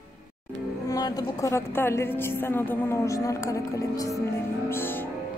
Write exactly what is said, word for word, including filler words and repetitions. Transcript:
Bunlar da bu karakterleri çizen adamın orijinal kara kalem çizimleriymiş.